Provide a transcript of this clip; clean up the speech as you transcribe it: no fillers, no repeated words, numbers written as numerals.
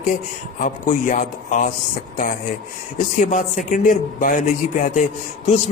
के आपको याद आ सकता है। इसके बाद second year biology पे आते हैं तो उसमें।